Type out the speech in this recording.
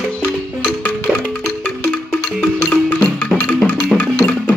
(no speech)